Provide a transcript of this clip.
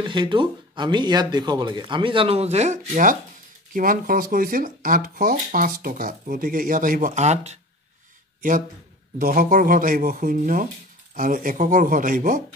সেইটো আমি ইয়াত দেখুৱাব লাগে। আমি জানো যে ইয়াত কিমান খৰচ কৰিছিল, 805 টকা। গতিকে ইয়াত আহিব 8, ইয়াত দশকৰ ঘৰত আহিব 0 আৰু এককৰ ঘৰত আহিব।